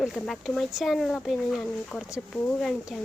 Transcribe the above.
Welcome back to my channel. അപ്പോൾ ഇന്ന് ഞാൻ കുറച്ച് പൂ കാണിക്കാൻ.